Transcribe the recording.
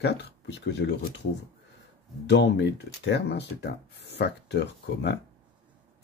4, puisque je le retrouve dans mes deux termes, c'est un facteur commun.